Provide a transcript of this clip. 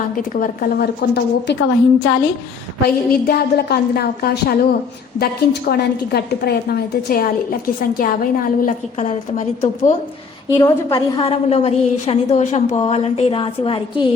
సాంకేతిక వర్గాల వారు కొంత ఓపిక వహించాలి. విద్యార్థులకు అందిన అవకాశాలు దక్కించుకోవడానికి గట్టి ప్రయత్నం అయితే చేయాలి. లక్కీ సంఖ్య 54, లక్కీ కలర్ అయితే మరి తుప్పు. ఈరోజు పరిహారంలో మరి శని దోషం పోవాలంటే ఈ రాశి వారికి.